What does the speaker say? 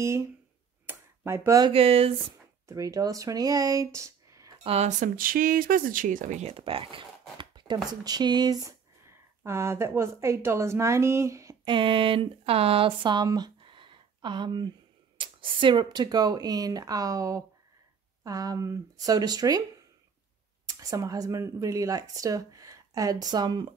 My burgers, $3.28. Some cheese. Where's the cheese? Over here at the back. Picked up some cheese. That was $8.90. And some syrup to go in our SodaStream. So my husband really likes to add some